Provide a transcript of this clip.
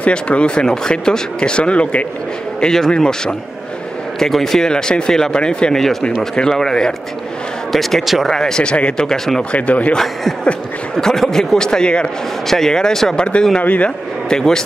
Producen objetos que son lo que ellos mismos son, que coinciden la esencia y la apariencia en ellos mismos, que es la obra de arte. Entonces, qué chorrada es esa que tocas un objeto, yo, con lo que cuesta llegar. O sea, llegar a eso, aparte de una vida, te cuesta.